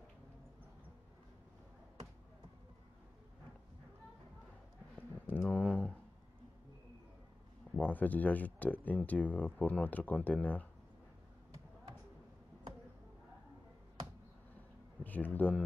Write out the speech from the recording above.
Non. Bon, en fait, j'ajoute une div pour notre conteneur. Je lui donne.